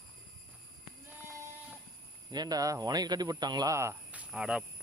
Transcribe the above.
ஏன்டா உனக்கு கட்டி போட்டாங்களா? அடா.